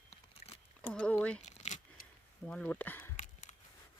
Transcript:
โอ้ย หัวหลุด